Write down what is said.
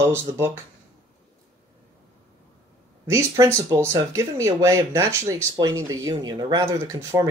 Close the book. These principles have given me a way of naturally explaining the union, or rather the conformity.